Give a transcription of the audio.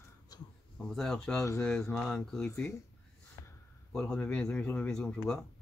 רבותיי, עכשיו זה זמן קריטי. כל אחד מבין את זה, מי שלא מבין זה הוא משוגע.